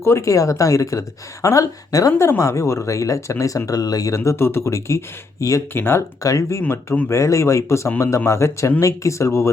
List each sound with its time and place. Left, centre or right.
0.0 s speech: left
3.7 s speech: left
4.1 s speech: left
5.7 s speech: left
6.2 s speech: left